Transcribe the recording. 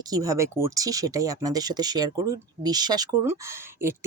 কিভাবে করছি সেটাই আপনাদের সাথে শেয়ার করুন। বিশ্বাস করুন, এর।